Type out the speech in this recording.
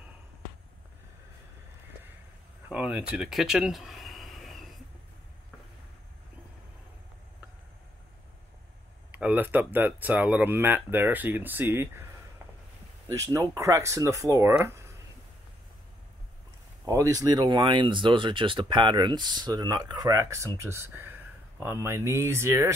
On into the kitchen. I lift up that little mat there so you can see there's no cracks in the floor. All these little lines, those are just the patterns, so they're not cracks. I'm just on my knees here.